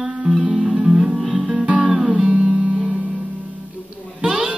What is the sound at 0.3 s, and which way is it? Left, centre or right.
Music, centre.